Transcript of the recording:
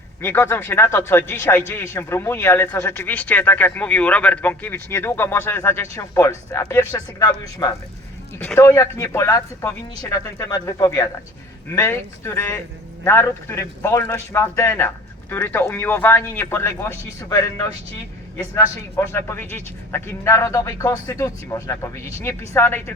Nie godzą się na to, co dzisiaj dzieje się w Rumunii, ale co rzeczywiście, tak jak mówił Robert Bąkiewicz, niedługo może zadziać się w Polsce. A pierwsze sygnały już mamy. I kto jak nie Polacy powinni się na ten temat wypowiadać? My, naród, który wolność ma w DNA, który to umiłowanie niepodległości i suwerenności jest w naszej, można powiedzieć, takiej narodowej konstytucji, można powiedzieć, nie pisanej, tylko